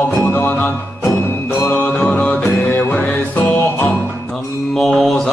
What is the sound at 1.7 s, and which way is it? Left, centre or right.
Music, left.